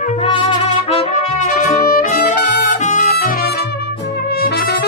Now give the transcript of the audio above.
(no speech)